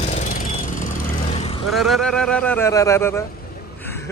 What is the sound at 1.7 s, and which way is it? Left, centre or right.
A man's voice, centre.